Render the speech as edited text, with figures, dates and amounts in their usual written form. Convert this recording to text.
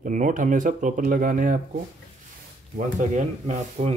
तो नोट हमेशा प्रॉपर लगाने हैं आपको। वंस अगेन मैं आपको।